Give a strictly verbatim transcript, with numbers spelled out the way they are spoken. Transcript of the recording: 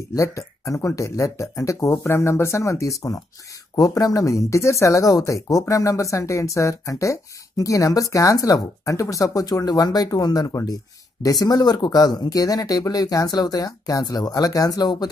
Let అనుకుంటే, let అంటే కో prime numbers అని మనం తీసుకున్నాం. Co prime number integers ఎలాగా అవుతాయి? కో ప్రైమ్ నెంబర్స్ అంటే ఏంటి సార్ అంటే ఇంక ఈ నెంబర్స్ క్యాన్సిల్ అవ్వవు. అంటే ఇప్పుడు సపోజ్ చూడండి, one by two ఉందనుకోండి, డెసిమల్ వరకు కాదు, ఇంకేదైనా టేబుల్లో ఇవి క్యాన్సిల్ అవుతాయా? క్యాన్సిల్ అవ్వవు. అలా క్యాన్సిల్ అవ్వకపోతే.